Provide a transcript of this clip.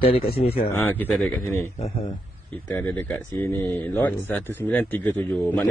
Kita ada kat sini sekarang. Ha, kita ada kat sini. Kita ada dekat sini. Lot 1937. Maknanya